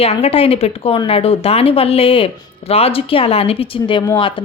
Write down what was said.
అంగటాయని పెట్టుకో ఉన్నాడు, దానివల్లే రాజుకి అలా అనిపించిందేమో, అతను.